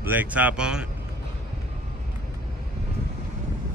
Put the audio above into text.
Black top on it.